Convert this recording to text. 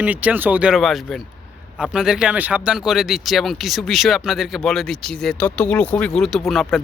নিচ্ছেন, সৌদি আরব আসবেন। আপনাদেরকে আমি সাবধান করে দিচ্ছি এবং কিছু বিষয় আপনাদেরকে বলে দিচ্ছি যে তথ্যগুলো খুবই গুরুত্বপূর্ণ আপনাদের।